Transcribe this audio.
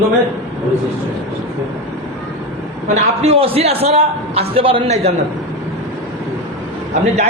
মানে আপনি ওসিলা ছাড়া আসতে পারেন নাই জান্নাতে। আপনি।